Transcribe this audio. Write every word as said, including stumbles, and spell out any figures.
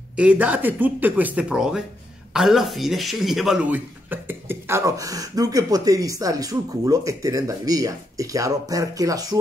E date tutte queste prove, alla fine sceglieva lui. È chiaro? Dunque potevi stargli sul culo e te ne andavi via, è chiaro? Perché la sua